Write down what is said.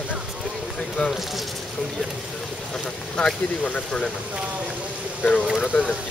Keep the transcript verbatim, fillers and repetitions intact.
Sí, claro. Con guía. Ajá. No, aquí digo, no hay problema. Pero en otras les